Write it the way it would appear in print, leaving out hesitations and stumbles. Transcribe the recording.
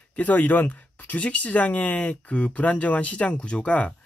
그래서 이런 주식시장의 그 불안정한 시장 구조가